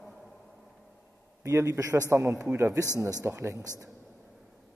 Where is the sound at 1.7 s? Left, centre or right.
Right.